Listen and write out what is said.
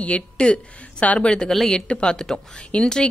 8 சார்பெழுத்துக்கள்ல 8 பார்த்துட்டோம். இன்றைக்கு.